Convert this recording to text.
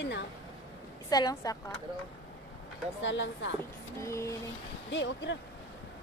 Na. Isa lang saka. Isa lang sa. Di, okay ra.